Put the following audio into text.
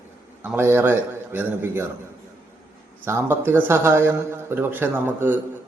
നമ്മളെയേറെ വേദനിപ്പിക്കാറുണ്ട്. സാമ്പത്തിക സഹായം ഒരുപക്ഷെ നമുക്ക്